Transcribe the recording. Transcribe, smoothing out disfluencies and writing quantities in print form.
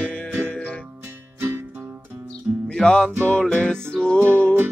Mirándole su